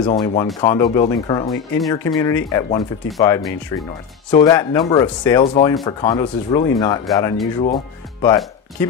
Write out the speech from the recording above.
There's only one condo building currently in your community at 155 Main Street North. So that number of sales volume for condos is really not that unusual, but keep